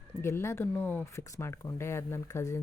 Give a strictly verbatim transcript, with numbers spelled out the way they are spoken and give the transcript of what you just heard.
ಎಲ್ಲದನ್ನು ಫಿಕ್ಸ್ ಮಾಡಿಕೊಂಡೆ. ಅದು ನನ್ನ ಕಸಿನ್ಸ್.